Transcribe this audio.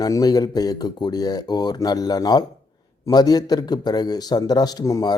நன்மைகள் பெயக்கக்கூடிய ஓர் நல்ல நாள். மதியத்திற்கு பிறகு சந்திராஷ்டமம்.